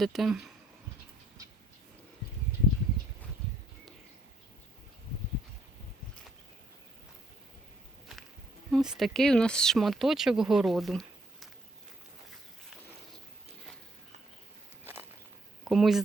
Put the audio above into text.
Ось такий у нас шматочок городу. Комусь.